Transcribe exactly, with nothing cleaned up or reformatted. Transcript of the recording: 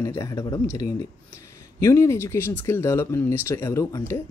అనేది యాడ్ అవ్వడం జరిగింది. Union Education Skill Development Minister ఎవరు అంటే?